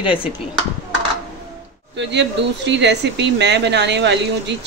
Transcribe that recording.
Recipe. तो जी अब दूसरी रेसिपी मैं बनाने वाली हूँ जी।